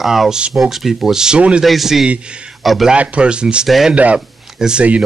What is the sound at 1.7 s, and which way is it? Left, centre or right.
Speech, centre.